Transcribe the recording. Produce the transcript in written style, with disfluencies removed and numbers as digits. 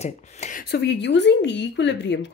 So we are using the equilibrium